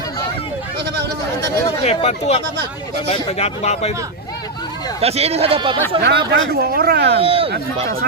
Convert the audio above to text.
Oke, Pak Tua. Baik, jatuh Bapak itu. Kasih ini saja, Pak. Jangan, jangan dua orang.